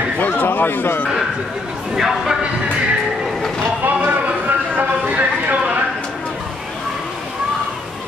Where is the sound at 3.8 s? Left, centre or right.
Right.